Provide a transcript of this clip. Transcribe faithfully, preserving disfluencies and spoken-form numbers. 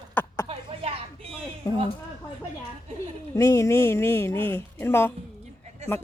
ข่อยบ่อยากพี่ คอยพยายาม นี่นี่นี่นี่เห็นบ่